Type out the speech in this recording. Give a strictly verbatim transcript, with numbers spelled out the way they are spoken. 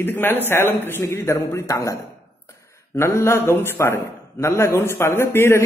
இதுக்கு மேல சேலம், கிருஷ்ணகிரி, தருமபுரி தாங்காது. நல்லா கவனிச்சு பாருங்க, நல்லா கவனிச்சு பாருங்க. பேரணி.